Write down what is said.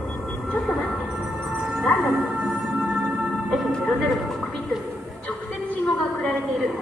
ちょっと待って。ガンダム F00 のコックピットに直接信号が送られている。